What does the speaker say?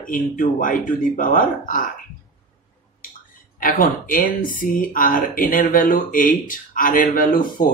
Into y to the power r. এখন N C R, N এর value 8, আর এর value 4।